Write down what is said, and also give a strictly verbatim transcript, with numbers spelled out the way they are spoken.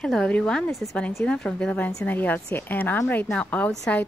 Hello everyone, this is Valentina from Villa Valentina Realty, and I'm right now outside.